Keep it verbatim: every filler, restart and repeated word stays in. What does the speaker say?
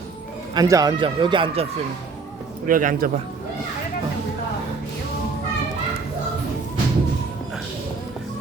앉아, 앉아. 여기 앉아, 수영이. 우리 여기 앉아봐.